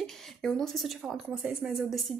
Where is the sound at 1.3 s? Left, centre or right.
Centre.